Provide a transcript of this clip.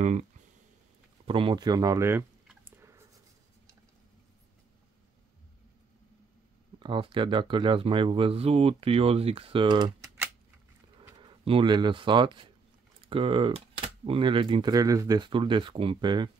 promoționale. Astea, dacă le-ați mai văzut, eu zic să nu le lăsați, că unele dintre ele sunt destul de scumpe.